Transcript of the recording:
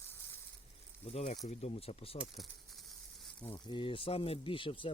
Бо далеко від дому ця посадка. О, і саме більше все.